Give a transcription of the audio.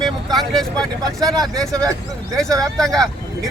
మేము కాంగ్రెస్ పార్టీ పక్షాన దేశవ్యాప్తంగా.